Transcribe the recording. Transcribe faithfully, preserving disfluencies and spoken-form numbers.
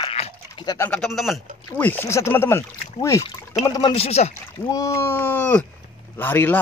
Kita tangkap teman-teman. Wih, susah teman-teman. Wih, teman-teman susah. Wuh, lari.